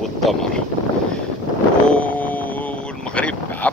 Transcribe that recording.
والدمار. والمغرب.